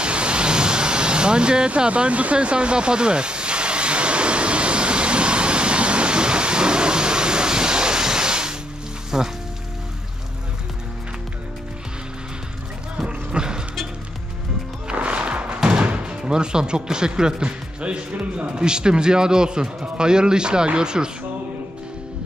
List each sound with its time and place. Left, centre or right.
0.0 s vehicle: right
9.1 s speech: centre
13.0 s a sound: centre
14.9 s music: right
15.6 s speech: centre